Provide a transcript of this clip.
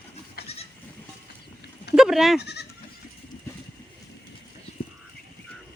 இங்கே போடுறேன்.